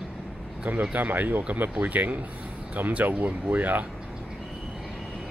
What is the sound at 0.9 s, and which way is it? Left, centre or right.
Speech, right.